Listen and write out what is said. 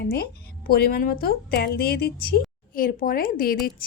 পরিমাণ মতো তেল দিয়ে দিচ্ছি। এরপরে দিয়ে দিচ্ছি।